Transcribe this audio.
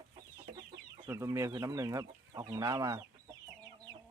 ส่วนตัวเมียคือน้ำหนึ่งครับ เอาของน้ามา